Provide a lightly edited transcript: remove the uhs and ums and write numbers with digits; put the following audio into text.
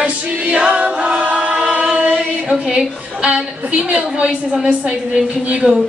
Siolaidh. Okay, and female voices on this side of the room, can you go?